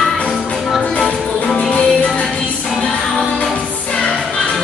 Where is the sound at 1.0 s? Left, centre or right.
Centre.